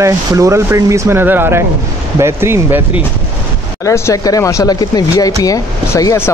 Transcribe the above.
है, floral print भी इसमें नज़र आ रहा है, बेहतरीन बेहतरीन। कलर्स चेक करें माशाल्लाह कितने VIP हैं, सही है।